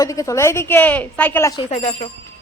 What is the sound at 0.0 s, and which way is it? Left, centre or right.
A woman's voice, centre.